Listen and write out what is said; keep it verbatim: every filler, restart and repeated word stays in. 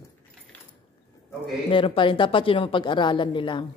Okay. Meron pa rin. Dapat yun ang pag-aralan nila.